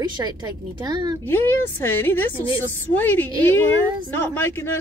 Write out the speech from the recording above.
Appreciate taking your time. Yes, honey, this was so sweet of you. It was. Not making us.